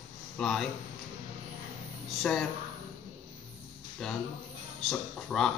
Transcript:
Like, share, dan subscribe.